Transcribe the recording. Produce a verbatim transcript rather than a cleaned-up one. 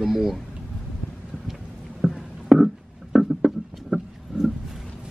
More.